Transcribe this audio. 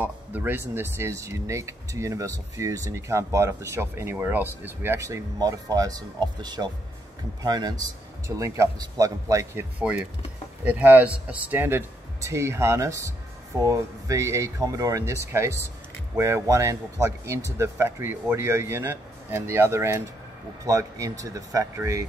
The reason this is unique to Universalfuze and you can't buy it off the shelf anywhere else is we actually modify some off-the-shelf components to link up this plug and play kit for you. It has a standard T harness for VE Commodore in this case, where one end will plug into the factory audio unit and the other end will plug into the factory